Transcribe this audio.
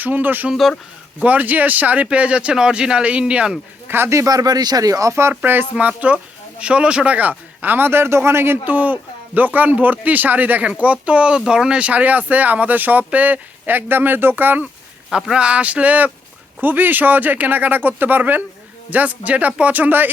সুন্দর সুন্দর গর্জিয়াস শাড়ি পেয়ে যাচ্ছেন, অরিজিনাল ইন্ডিয়ান খাদি বারবারি শাড়ি, অফার প্রাইস মাত্র 1600 টাকা। আমাদের দোকানে কিন্তু দোকান ভর্তি শাড়ি, দেখেন কত ধরনের শাড়ি আছে আমাদের শপে। এক দামের দোকান, আপনারা আসলে খুবই সহজে কেনাকাটা করতে পারবেন, জাস্ট যেটা পছন্দ হয়।